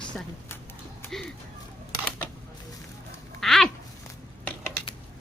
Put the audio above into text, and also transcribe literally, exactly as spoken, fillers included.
Ay!